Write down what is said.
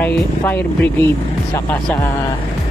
Fire Brigade saka sa